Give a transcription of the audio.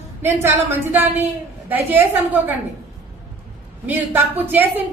నేను చాలా మంచిదాన్ని దయచేసి అనుకోకండి. మీరు తప్పు చేసి.